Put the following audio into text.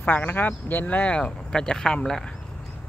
ฝากนะครับ เย็นแล้วก็จะค่ำแล้ว